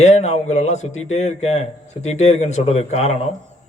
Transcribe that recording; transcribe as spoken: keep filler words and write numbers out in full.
ஏன் நான் உங்களெல்லாம் சுற்றிட்டே இருக்கேன் சுற்றிட்டே இருக்கேன்னு சொல்கிறதுக்கு காரணம்.